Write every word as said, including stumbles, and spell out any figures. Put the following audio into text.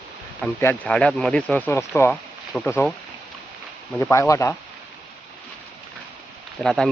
आणि त्या झाडात मध्येच असो रस्तो हा छोटंसं, म्हणजे पायवाट हा. तर आता आम्ही.